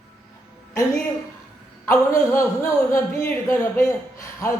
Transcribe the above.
Əmir əvonə zəfnə oradan pinir karə bəy.